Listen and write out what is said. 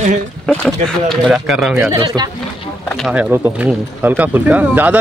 मजाक कर रहा हूँ यार दोस्तों। हाँ यार वो तो हूँ हल्का फुल्का, ज़्यादा।